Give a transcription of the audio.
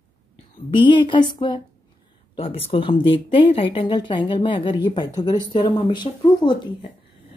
BA का square. तो अब इसको हम देखते हैं right angle triangle में, अगर ये पाइथागोरस थ्योरम हमेशा प्रूव होती है।